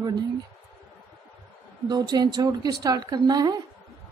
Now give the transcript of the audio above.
बनेंगे। 2 चेन छोड़ के स्टार्ट करना है।